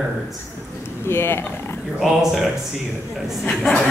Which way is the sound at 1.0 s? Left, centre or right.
Left.